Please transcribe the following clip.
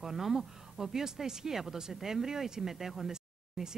Νόμο, ο οποίος θα ισχύει από το Σεπτέμβριο, οι συμμετέχοντες νησί.